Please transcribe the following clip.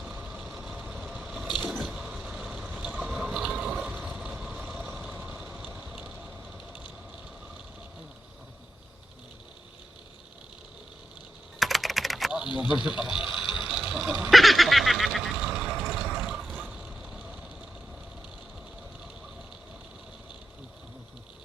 Ah, pala.